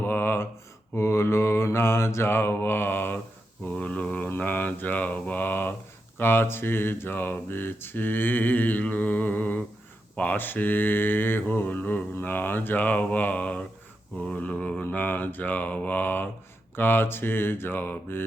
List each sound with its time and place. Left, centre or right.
0.0 s a sound: left
0.9 s mantra: left
3.8 s speech: left